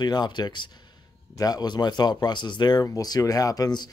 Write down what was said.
Optics. That was my thought process there. We'll see what happens.